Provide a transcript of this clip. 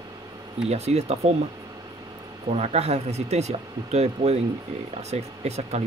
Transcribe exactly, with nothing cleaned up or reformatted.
Y así de esta forma, con la caja de resistencia, ustedes pueden eh, hacer esas calibraciones.